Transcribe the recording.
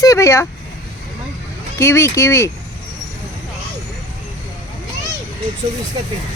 भैया, kiwi kiwi. 120 का 3.